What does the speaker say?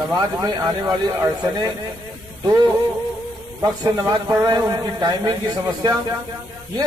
नमाज में आने वाली अड़चने, दो वक्त से नमाज पढ़ रहे हैं उनकी टाइमिंग की समस्या, ये।